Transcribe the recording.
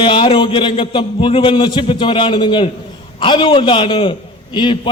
ആരോഗ്യരംഗത്തെ മുഴുവൻ നശിപ്പിച്ചവരാണ് നിങ്ങൾ. അതുകൊണ്ടാണ് ഈ